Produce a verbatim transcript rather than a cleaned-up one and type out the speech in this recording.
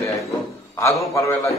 ಆಯ್ತು. ಆದ್ರೂ ಪರವಾಗಿಲ್ಲ.